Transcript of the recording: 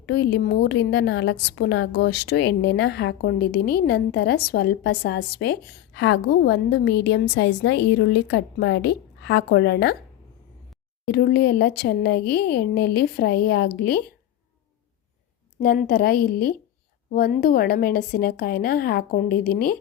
ಇಲ್ಲಿ 3ರಿಂದ 4 ಸ್ಪೂನ್ ಆಗುವಷ್ಟು ಎಣ್ಣೆನ ಹಾಕ್ಕೊಂಡಿದ್ದೀನಿ. ನಂತರ ಸ್ವಲ್ಪ ಸಾಸಿವೆ ಹಾಗೂ ಒಂದು ಮೀಡಿಯಮ್ ಸೈಜ್ನ ಈರುಳ್ಳಿ ಕಟ್ ಮಾಡಿ ಹಾಕೊಳ್ಳೋಣ. ಈರುಳ್ಳಿ ಎಲ್ಲ ಚೆನ್ನಾಗಿ ಎಣ್ಣೆಯಲ್ಲಿ ಫ್ರೈ ಆಗಲಿ. ನಂತರ ಇಲ್ಲಿ ಒಂದು ಒಣಮೆಣಸಿನಕಾಯಿನ ಹಾಕ್ಕೊಂಡಿದ್ದೀನಿ.